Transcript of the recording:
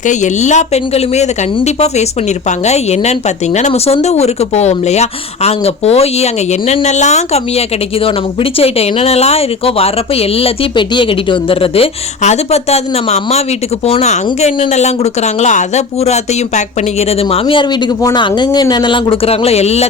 எல்லா பெண்களுமே இதை கண்டிப்பாக ஃபேஸ் பண்ணியிருப்பாங்க. என்னன்னு பார்த்தீங்கன்னா, நம்ம சொந்த ஊருக்கு போவோம் இல்லையா, அங்கே போய் அங்கே என்னென்னலாம் கம்மியாக கிடைக்குதோ, நமக்கு பிடிச்ச ஐட்டம் என்னென்னலாம் இருக்கோ, வர்றப்ப எல்லாத்தையும் பெட்டியை கட்டிட்டு வந்துடுறது. அது பத்தாது, நம்ம அம்மா வீட்டுக்கு போனால் அங்கே என்னென்னலாம் கொடுக்குறாங்களோ அதை பூராத்தையும் பேக் பண்ணிக்கிறது. மாமியார் வீட்டுக்கு போனால் அங்கங்கே என்னென்னலாம் கொடுக்குறாங்களோ எல்லா.